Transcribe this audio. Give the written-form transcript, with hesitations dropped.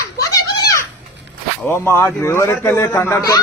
అవమ్మా, driver ఎక్కలే, conductor.